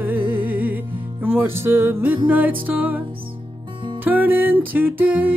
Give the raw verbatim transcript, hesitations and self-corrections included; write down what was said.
And watch the midnight stars turn into day.